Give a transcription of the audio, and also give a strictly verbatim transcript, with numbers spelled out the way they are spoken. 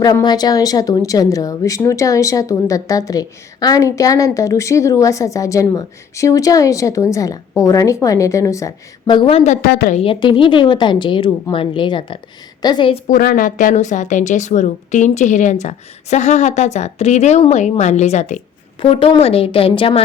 ब्रह्माच्या अंशातून चंद्र, विष्णूच्या अंशातून दत्तात्रय आणि त्यानंतर ऋषी दुर्वासाचा जन्म शिवच्या अंशातून झाला. पौराणिक मान्यतेनुसार भगवान दत्तात्रय या तिन्ही देवतांचे रूप मानले जातात. तसेच पुराणात त्यानुसार त्यांचे स्वरूप तीन चेहऱ्यांचा, सहा हाताचा त्रिदेवमय मानले जाते. फोटोमध्ये त्यांच्या.